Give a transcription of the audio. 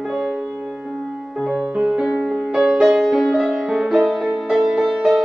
(no speech)